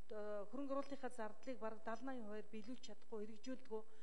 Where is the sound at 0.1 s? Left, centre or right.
Centre.